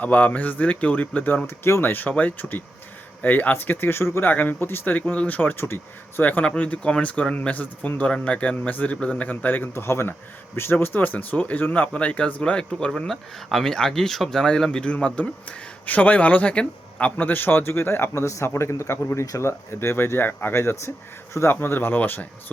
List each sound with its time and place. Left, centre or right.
0.0 s speech: left
9.7 s speech: left
19.5 s speech: left